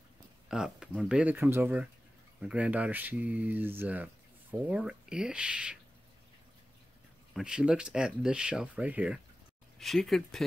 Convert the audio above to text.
up. When Bailey comes over, my granddaughter, she's 4-ish. When she looks at this shelf right here, she could pick.